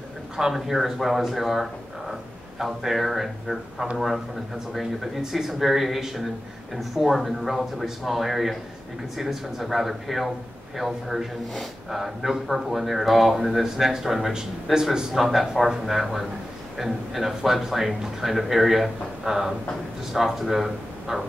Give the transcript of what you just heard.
Common here as well as they are out there, and they're common where I'm from in Pennsylvania, but you'd see some variation in form in a relatively small area. You can see this one's a rather pale version, no purple in there at all, and then this next one, which this was not that far from that one, in a floodplain kind of area, just off to the, or